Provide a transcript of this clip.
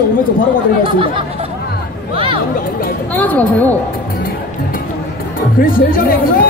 오면서 바로 가도록 하겠습니다. 따라하지 마세요. 그래서 제일 잘해, 그죠?